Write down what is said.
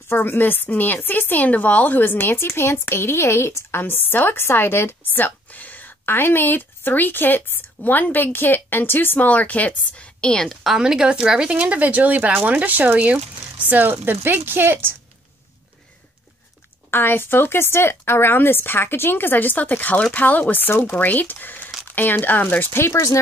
For Miss Nancy Sandoval, who is Nancy Pants 88. I'm so excited. So, I made 3 kits, 1 big kit and 2 smaller kits, and I'm going to go through everything individually, but I wanted to show you. So, the big kit, I focused it around this packaging because I just thought the color palette was so great. And there's papers and